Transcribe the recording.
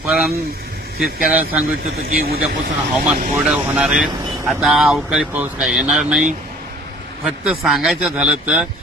पण शेतकऱ्याला सांगू इच्छितो की उद्यापासून हवामान कोरडं होणार आहे. आता अवकाळी पाऊस काय येणार नाही. फक्त सांगायचं झालं तर.